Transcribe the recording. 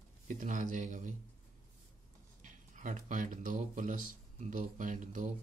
कितना आ जाएगा भाई, 8.2 प्लस 2.2।